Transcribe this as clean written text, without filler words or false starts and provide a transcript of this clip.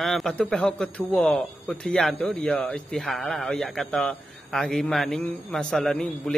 Lepah tu pihok ketuo อุทยาน tu dio isytihar lah, oyak kato rimau ni maso la ni buleh.